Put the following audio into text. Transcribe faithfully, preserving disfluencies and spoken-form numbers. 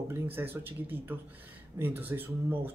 Goblins esos chiquititos. Entonces hizo un monstruo.